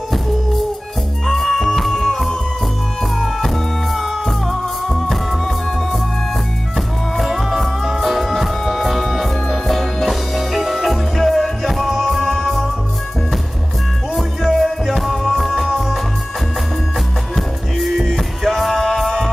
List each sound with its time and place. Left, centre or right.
1.2 s music: centre
7.2 s music: centre
14.1 s music: centre
17.4 s music: centre